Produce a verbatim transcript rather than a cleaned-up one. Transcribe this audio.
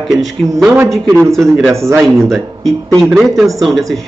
Aqueles que não adquiriram seus ingressos ainda e têm pretensão de assistir.